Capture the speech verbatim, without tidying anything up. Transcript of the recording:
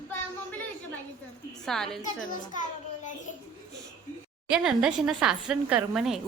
मम्मीला विचार पाहिजे तर. चालेल, चल मग. काय बनवलंय? या नंदाशी ना सासरण कर्म नाही.